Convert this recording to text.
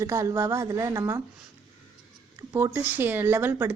இருக்க அல்வாவை அதில் நம்ம போட்டு லெவல் படுத்தி.